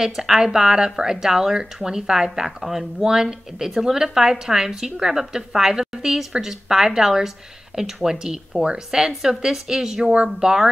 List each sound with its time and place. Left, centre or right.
0.0 s a woman's voice: centre